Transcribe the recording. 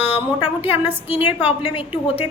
মোটামুটি আপনার স্কিনের প্রবলেম একটু হতে।